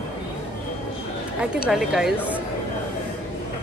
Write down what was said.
I can tell you guys.